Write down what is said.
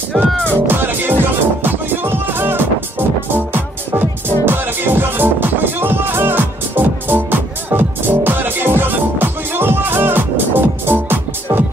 But I keep coming for you. But I keep coming for you. But I keep coming for you.